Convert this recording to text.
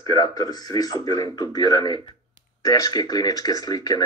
Respirator, svi su bili intubirani, teške kliničke slike.